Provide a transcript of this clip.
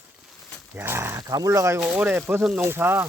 야, 가물라 가지고 올해 버섯 농사.